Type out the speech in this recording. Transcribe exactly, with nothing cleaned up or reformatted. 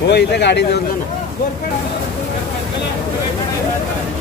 हो, इथे गाडी जाऊन ना.